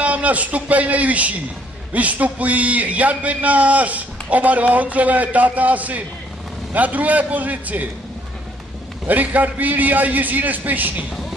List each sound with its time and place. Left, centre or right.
0.0 s a man's voice: right
9.0 s a man's voice: right